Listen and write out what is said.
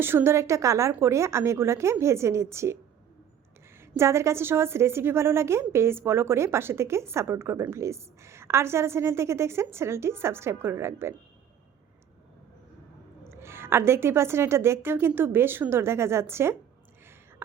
সুন্দর একটা কালার করে আমি এগুলোকে ভেজে নিচ্ছি। যাদের কাছে সহজ রেসিপি ভালো লাগে পেজ ফলো করে পাশে থেকে সাপোর্ট করবেন প্লিজ। আর যারা চ্যানেল থেকে দেখছেন চ্যানেলটি সাবস্ক্রাইব করে রাখবেন। আর দেখতেই পাচ্ছেন এটা দেখতেও কিন্তু বেশ সুন্দর দেখা যাচ্ছে।